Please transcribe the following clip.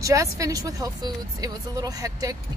Just finished with Whole Foods. It was a little hectic.